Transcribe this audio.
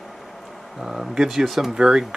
Gives you some very